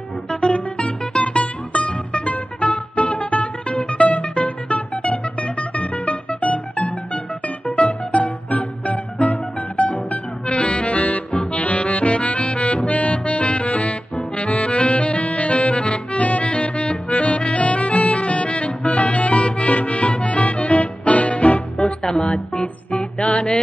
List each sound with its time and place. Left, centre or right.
0.3 s music: left
21.7 s music: left